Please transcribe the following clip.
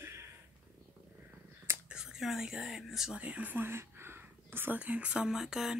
It's looking really good. It's looking somewhat good.